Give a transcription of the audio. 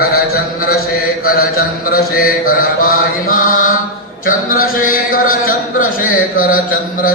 Chandrashekhar Chandrashekhar पाहि मां. चंद्रशेखर चंद्रशेखर चंद्र.